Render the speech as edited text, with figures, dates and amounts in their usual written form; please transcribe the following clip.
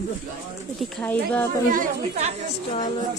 ଏଠି ଖାଇବା ପାଇଁ ଷ୍ଟଲ୍ ଅଛି।